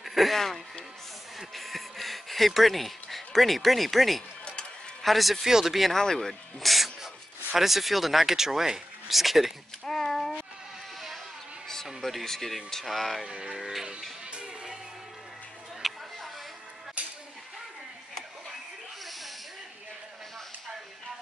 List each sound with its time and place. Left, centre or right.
0.0 s speech: centre
1.5 s a sound: centre
5.0 s speech: centre
9.8 s a sound: centre
11.6 s speech: centre
13.3 s music: right
13.6 s speech: centre
14.3 s music: right
15.8 s a sound: centre